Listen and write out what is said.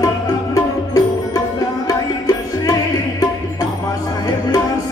આપણું ખૂબ જશે. બાબા સાહેબના.